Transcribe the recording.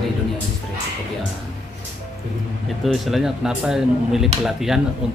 Di dunia industri perkopian. Itu istilahnya kenapa memilih pelatihan.